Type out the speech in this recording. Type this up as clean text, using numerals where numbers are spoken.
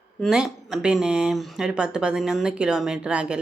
ഇന്ന് പിന്നെ ഒരു 10-11 കിലോമീറ്റർ അകലെ.